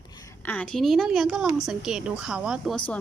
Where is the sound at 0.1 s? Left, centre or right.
Centre.